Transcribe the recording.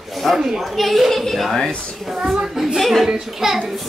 Nice.